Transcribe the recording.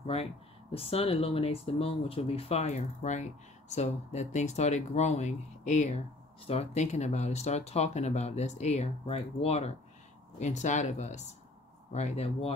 Right? The sun illuminates the moon, which will be fire, right? So that thing started growing, air. Start thinking about it. Start talking about it. That's air, right? Water inside of us, right? That water.